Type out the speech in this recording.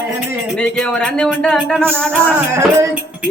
నీకేమో రన్ని ఉంటా అంటాను నాదా.